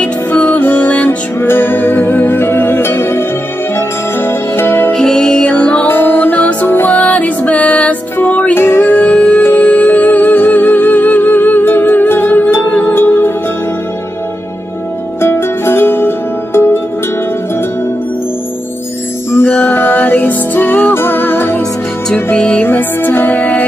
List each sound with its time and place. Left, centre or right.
0.0 s music: centre
4.9 s music: centre
5.9 s music: left
6.9 s music: centre
7.2 s music: left
8.5 s music: left
15.2 s music: left
19.3 s music: left
22.1 s music: centre